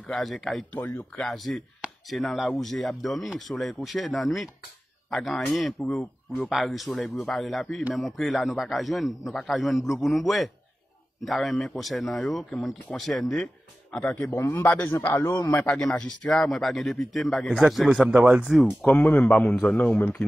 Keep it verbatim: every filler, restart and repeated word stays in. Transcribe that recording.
Kraze kay tòl yo kraze, se nan lawouze y ap dòmi, solèy kouche, nan nwit. Pa gen anyen pou yo, pou yo pare solèy, pou yo pare lapli. Men mon prela nou pa ka jwenn, nou pa ka jwenn dlo pou nou bwè. M ta renmen konsènan yo, ke moun ki konsène, antanke bon, m pa bezwen pale w, mwen pa gen majistra, mwen pa gen depite, m pa gen kazèk. Egzakteman sa m ta pral di w. Kòm mwen menm m pa moun zòn nan, ou menm ki.